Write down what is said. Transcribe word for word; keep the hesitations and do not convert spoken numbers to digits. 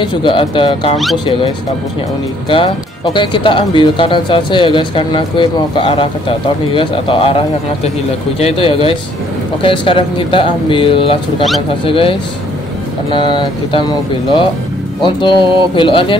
Juga ada kampus ya guys, kampusnya Unika. Oke, kita ambil kanan saja ya guys, karena gue mau ke arah Kedaton nih guys, atau arah yang ada Hilagunya itu ya guys. Oke, sekarang kita ambil lajur kanan saja guys, karena kita mau belok. Untuk belokannya